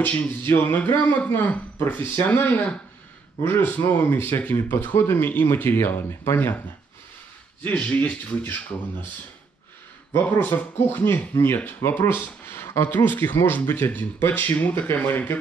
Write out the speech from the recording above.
Очень сделано грамотно, профессионально, уже с новыми всякими подходами и материалами. Понятно. Здесь же есть вытяжка у нас. Вопросов к кухне нет. Вопрос от русских может быть один. Почему такая маленькая